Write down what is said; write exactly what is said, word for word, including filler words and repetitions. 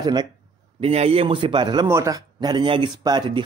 Nag dañaa yéemu si Paate. La moo tax? Ndax dañaa gis Paate di.